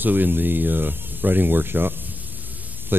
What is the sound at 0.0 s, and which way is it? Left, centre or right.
Speech, right.